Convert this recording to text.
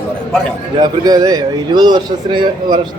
പറയാം. ജാഫർക്ക, അതെ, 20 വർഷത്തിന്.